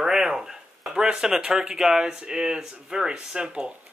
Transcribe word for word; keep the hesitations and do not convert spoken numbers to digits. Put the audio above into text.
Around. Breasting a turkey, guys, is very simple.